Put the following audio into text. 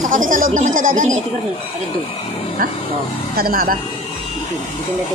Kasi sa loob naman siya dadaan eh. Ha? Oo. Masyado mahaba. Bitin.